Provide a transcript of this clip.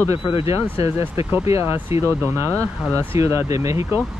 A little bit further down it says, esta copia ha sido donada a la Ciudad de México.